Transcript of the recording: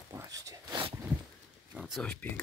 Patrzcie. No coś pięknego.